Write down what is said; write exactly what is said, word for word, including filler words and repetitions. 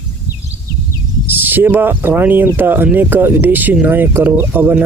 Sheba ರಾಣಿಯಂಥ ಅನೇಕ ವಿದೇಶಿ ನಾಯಕರು ಅವನ.